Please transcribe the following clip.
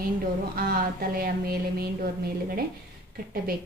Main door, ಆ ತಲೆಯ ಮೇಲೆ ಮೇನ್ ಡೋರ್ ಮೇಲುಗಡೆ ಕಟ್ಟಬೇಕು.